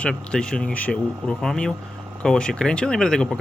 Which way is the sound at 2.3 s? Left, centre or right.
Left.